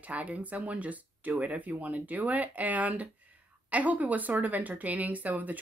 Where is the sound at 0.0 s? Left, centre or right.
Right.